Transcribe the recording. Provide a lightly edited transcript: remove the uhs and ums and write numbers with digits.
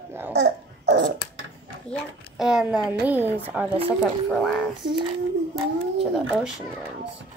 No. Yeah. And then these are the second for last, to the ocean ones.